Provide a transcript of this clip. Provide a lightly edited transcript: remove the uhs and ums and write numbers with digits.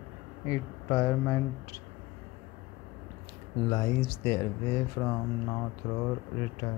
Retirement lives. Their way from now through retirement.